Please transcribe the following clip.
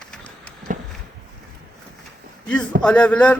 Biz Aleviler.